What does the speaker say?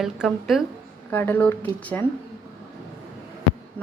Welcome to Cuddalore kitchen.